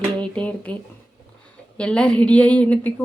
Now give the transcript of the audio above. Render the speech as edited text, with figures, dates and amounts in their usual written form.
Ready ஆகிட்டே இருக்குது. எல்லாம் ரெடியாகி என்னத்துக்கு.